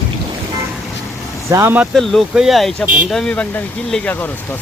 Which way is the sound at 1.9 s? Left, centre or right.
Centre.